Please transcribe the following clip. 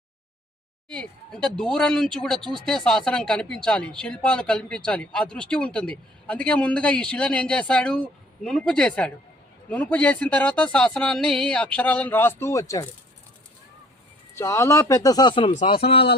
అంటే దూరం నుంచి కూడా చూస్తే శాసనం కనిపించాలి, శిల్పాలు కనిపించాలి, ఆ దృష్టి ఉంటుంది. అందుకే ముందుగా ఈ శిలను ఏం చేశాడు? నునుపు చేశాడు. నునుపు చేసిన తర్వాత శాసనాన్ని అక్షరాలను రాస్తూ వచ్చాడు. చాలా పెద్ద శాసనం. శాసనాల.